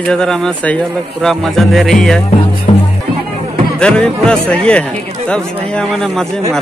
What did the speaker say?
जतरा में सही लोग पूरा मजा ले रही है। इधर भी पूरा सही है, सब सही है, मैंने मजे मार।